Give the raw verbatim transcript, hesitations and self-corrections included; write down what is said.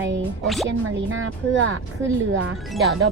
โอเชียนมารีนาเพื่อขึ้นเรือ เดี๋ยวเรา